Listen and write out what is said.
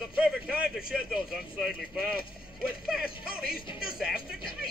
The perfect time to shed those unsightly pounds with Fast Tony's Disaster Diet.